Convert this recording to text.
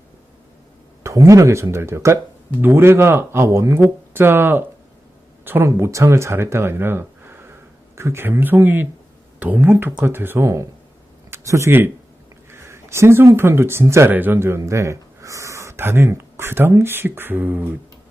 동일하게 전달돼요. 그러니까 노래가 아 원곡자처럼 모창을 잘했다가 아니라 그 감성이 너무 똑같아서 솔직히 신승훈 편도 진짜 레전드였는데 나는 그 당시 그